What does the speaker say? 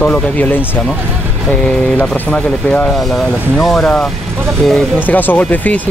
Todo lo que es violencia, ¿no? La persona que le pega a la señora, en este caso golpe físico.